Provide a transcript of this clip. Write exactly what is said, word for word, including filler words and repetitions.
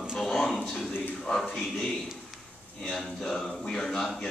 Belong to the R P D, and uh, we are not getting.